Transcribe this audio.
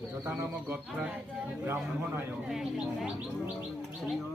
যথানাম গোত্রায় ব্রাহ্মণায়।